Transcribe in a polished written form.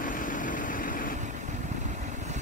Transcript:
(no speech)